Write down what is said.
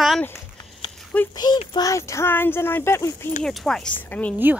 And we've peed 5 times, and I bet we've peed here twice. I mean, you